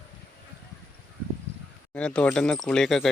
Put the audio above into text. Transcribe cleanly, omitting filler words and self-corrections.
അങ്ങനെ തോട്ടിൽ നിന്ന് കുളിയൊക്കെ.